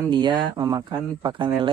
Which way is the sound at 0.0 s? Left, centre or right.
Centre.